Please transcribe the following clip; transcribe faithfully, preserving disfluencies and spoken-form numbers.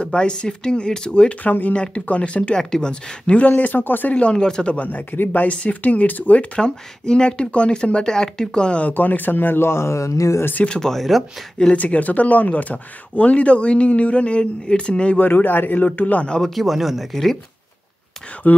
By shifting its weight from inactive connection to active ones. न्युरोनले यसमा कसरी learn गर्छ त भन्दाखेरि by shifting its weight from inactive कनेक्सनबाट active कनेक्सनमा ल सिफ्ट भएर यसले चाहिँ के गर्छ त लर्न गर्छ। Only the winning neuron in its neighborhood are allowed to learn. अब के भन्यो भन्दाखेरि।